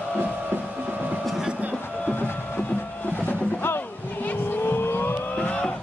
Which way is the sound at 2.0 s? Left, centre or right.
Left.